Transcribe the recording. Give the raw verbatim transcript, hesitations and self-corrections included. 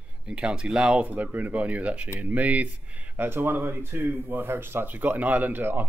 In County Louth, although Brú na Bóinne is actually in Meath. Uh, so one of only two World Heritage Sites we've got in Ireland. Uh,